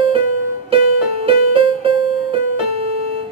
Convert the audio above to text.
(no speech)